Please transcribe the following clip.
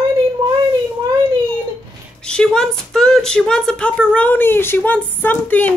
Whining, whining, whining. She wants food. She wants a pepperoni. She wants something.